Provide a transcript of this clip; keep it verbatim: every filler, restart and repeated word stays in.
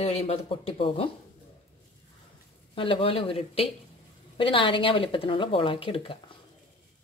കഴിയുമ്പോൾ അത് പൊട്ടിപ്പോകും. നല്ലപോലെ ഉരുട്ടി ഒരു നാരങ്ങ വലിപ്പത്തിനുള്ള ബോളാക്കി എടുക്കുക.